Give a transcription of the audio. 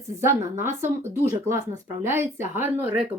З ананасом дуже класно справляється, гарно рекомендую.